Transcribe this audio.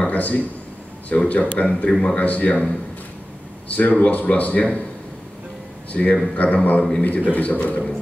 Kasih. Saya ucapkan terima kasih yang seluas-luasnya sehingga karena malam ini kita bisa bertemu.